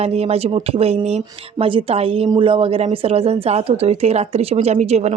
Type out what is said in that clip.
आणि माझी मोठी वहिनी, माझी ताई, मुलं वगैरे आम्ही सर्वजण जात होतो इथे रात्रीचे, म्हणजे आम्ही जेवण.